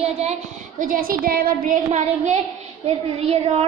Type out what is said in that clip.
जाए तो जैसे ही ड्राइवर ब्रेक मारेंगे ये रॉड।